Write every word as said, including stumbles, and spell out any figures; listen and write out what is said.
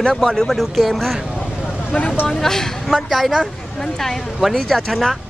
นักบอลหรือมาดูเกมคะ มาดูบอลค่ะ มั่นใจนะ มั่นใจค่ะ วันนี้จะชนะ